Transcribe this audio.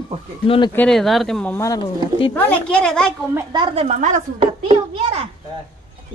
No le quiere dar de mamar a los gatitos. No le quiere dar de mamar a sus gatillos, viera.